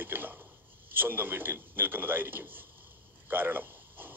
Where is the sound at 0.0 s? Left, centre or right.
Right.